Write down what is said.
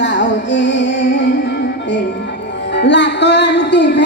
าวเอ ละก่อนสิแพ